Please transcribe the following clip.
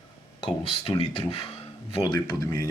Około 100 litrów wody podmieniam.